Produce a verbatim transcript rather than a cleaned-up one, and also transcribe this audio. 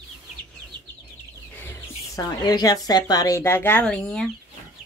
Só, eu já separei da galinha.